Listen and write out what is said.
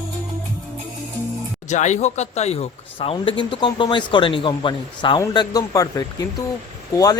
যাই হোক আর তাই হোক, সাউন্ডে কিন্তু কম্প্রোমাইজ করেনি কোম্পানি, সাউন্ড একদম পারফেক্ট, কিন্তু কোয়ালিটি।